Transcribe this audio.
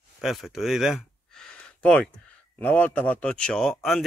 Perfetto, vedete? Poi, una volta fatto ciò, andiamo.